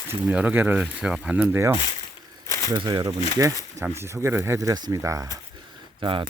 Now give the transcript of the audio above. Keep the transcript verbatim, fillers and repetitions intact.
지금 여러 개를 제가 봤는데요. 그래서 여러분께 잠시 소개를 해드렸습니다. 자.